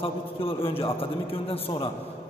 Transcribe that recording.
Tabi tutuyorlar. Önce akademik yönden, sonra